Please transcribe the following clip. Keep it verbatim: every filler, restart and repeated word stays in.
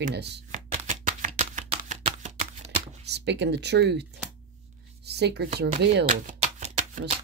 Speaking the truth. Secrets revealed.